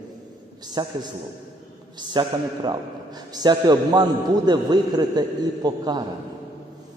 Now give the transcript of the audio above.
Всяке зло, всяка неправда, всякий обман буде викрите і покарано.